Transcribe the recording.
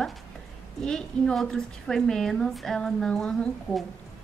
E em outros que foi menos, ela não arrancou.